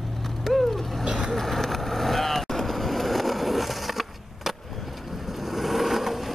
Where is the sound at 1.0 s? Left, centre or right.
Right.